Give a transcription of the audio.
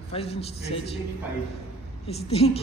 Faz 27. Esse tem que cair. Esse tem que.